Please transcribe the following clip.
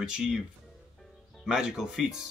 Achieve magical feats.